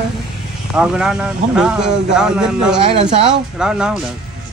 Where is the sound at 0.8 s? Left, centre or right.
Centre.